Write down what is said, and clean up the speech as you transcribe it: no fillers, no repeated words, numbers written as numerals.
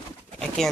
I can't.